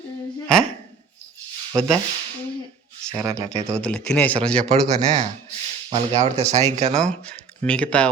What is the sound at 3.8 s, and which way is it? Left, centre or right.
Speech, centre.